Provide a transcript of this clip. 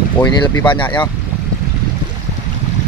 Oh, ini lebih banyak ya.